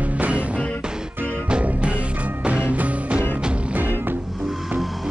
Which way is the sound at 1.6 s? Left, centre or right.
Right.